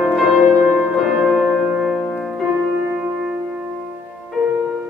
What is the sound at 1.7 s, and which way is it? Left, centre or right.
Music, centre.